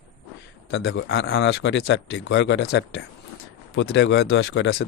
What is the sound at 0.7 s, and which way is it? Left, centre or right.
Speech, left.